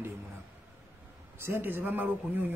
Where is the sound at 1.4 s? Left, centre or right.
Right.